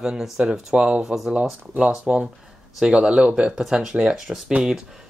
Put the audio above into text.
instead of 12 was the last one. So you got that little bit of potentially extra speed.